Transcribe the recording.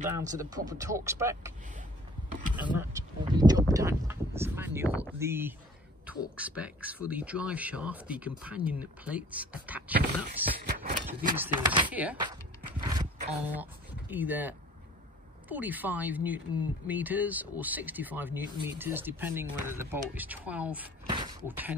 Down to the proper torque spec, and that will be job done. This manual, the torque specs for the drive shaft, the companion plates, attaching nuts, so these things here are either 45 Newton meters or 65 Newton meters, depending whether the bolt is 12 or 10.